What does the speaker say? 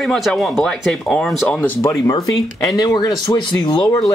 Pretty much I want black tape arms on this Buddy Murphy. And then we're going to switch the lower